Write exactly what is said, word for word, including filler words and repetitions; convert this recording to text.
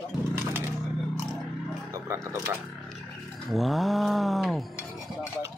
Ketoprak, ketoprak. Wow.